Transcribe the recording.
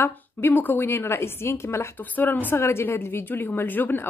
بمكونين رئيسيين كما لاحظتوا في الصورة المصغرة ديال هذا الفيديو اللي هما الجبن.